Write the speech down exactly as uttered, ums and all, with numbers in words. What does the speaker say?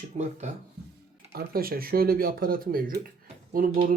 Çıkmakta. Arkadaşlar, şöyle bir aparatı mevcut. Bunu boru